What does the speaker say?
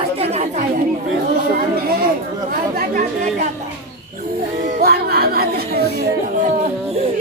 10 টাকা চাই। বেটা, বেটা, ওর বাবা।